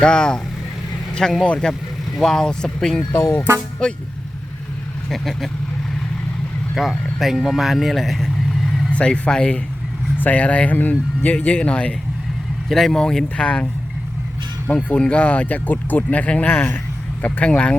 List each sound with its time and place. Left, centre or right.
0.0 s speech: centre
3.1 s speech: left
3.8 s speech: centre
5.0 s speech: centre
6.8 s speech: centre
8.9 s speech: centre
12.6 s speech: centre
14.8 s speech: centre